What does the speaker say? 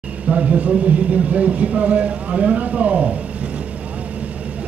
Takže soutěžní tým se je připraven a jdeme na to.